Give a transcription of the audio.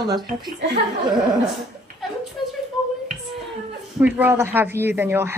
Not happy. I will treasure it always. We'd rather have you than your